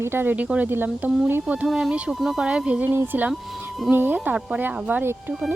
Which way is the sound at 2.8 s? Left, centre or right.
Right.